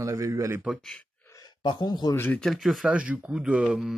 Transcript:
En avait eu à l'époque. Par contre, j'ai quelques flashs du coup de.